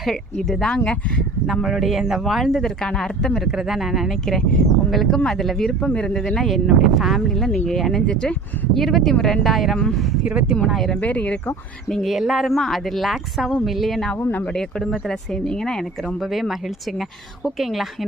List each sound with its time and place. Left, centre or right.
0.0 s speech: centre
3.5 s speech: centre
5.9 s speech: centre
10.2 s speech: centre
10.7 s speech: centre
11.0 s speech: left
12.0 s speech: centre
14.2 s speech: left
14.4 s speech: centre
16.0 s speech: centre